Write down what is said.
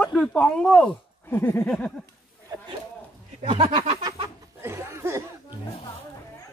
Đuổi póng cô.